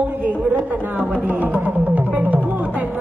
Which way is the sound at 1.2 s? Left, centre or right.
Right.